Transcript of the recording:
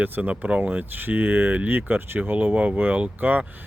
Це направлення, чи лікар, чи голова ВЛК.